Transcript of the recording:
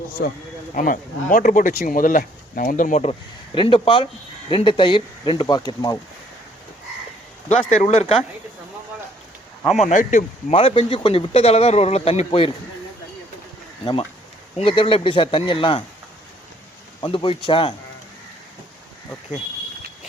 So ஆமாம், motor போட்டு வச்சுங்க முதல்ல. நான் வந்து மோட்ரு 2 பால், 2 தயிர், 2 பாக்கெட் மாவு. கிளாஸ் தயிர் உள்ளே இருக்கா? ஆமாம், நைட்டு மழை பெஞ்சு கொஞ்சம் விட்டதால தான் ரோட்டில் தண்ணி போயிருக்கு. ஆமாம், உங்கள் தெருவில் எப்படி சார் தண்ணியெல்லாம் வந்து போயிடுச்சா? ஓகே.